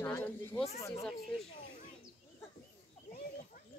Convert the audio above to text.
Wie groß ist dieser Fisch?